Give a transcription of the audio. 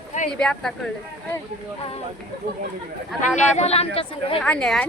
ते बी आता कळलं. अन्याय झाला आमच्या संग. अन्याय.